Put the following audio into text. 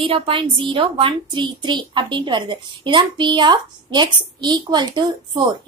0.0133 அப்படின்ட்டு வருது. இதான் P of x equal to 4.